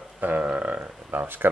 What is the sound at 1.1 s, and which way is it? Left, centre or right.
Speech, right.